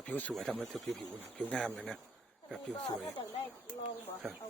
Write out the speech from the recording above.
ผิวสวยทำให้ผิวผิวงามเลยนะครับผิวสวย ถ้าอยากได้ลองบอก ครับ เอา